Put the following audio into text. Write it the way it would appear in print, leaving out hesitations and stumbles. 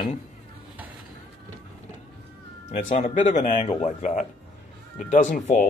And it's on a bit of an angle like that. It doesn't fall.